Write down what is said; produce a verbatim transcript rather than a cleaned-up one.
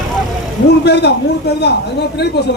மூணு பேர் தான், மூணு பேர் தான். அது மாதிரி பின்னாடி போக.